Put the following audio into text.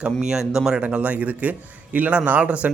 கம்மியாக இந்த மாதிரி இடங்கள் தான் இருக்குது. இல்லைனா 4.5 சென்ட்.